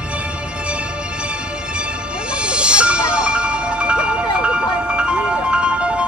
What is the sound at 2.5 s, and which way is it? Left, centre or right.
Music, right.